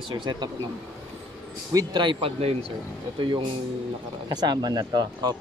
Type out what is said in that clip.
Sir, setup na. With tripod na yun, sir. Ito yung nakaraan. Kasama na to. Opo.